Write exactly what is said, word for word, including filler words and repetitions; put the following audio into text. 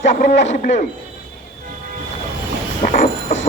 Zafrullah Shibli.